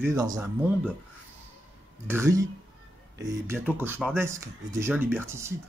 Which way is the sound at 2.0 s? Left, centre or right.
Centre.